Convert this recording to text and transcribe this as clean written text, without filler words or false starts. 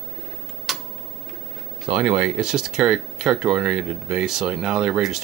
So anyway, it's just a character-oriented base. So now they're ready to